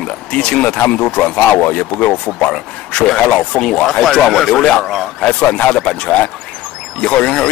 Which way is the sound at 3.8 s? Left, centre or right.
Centre.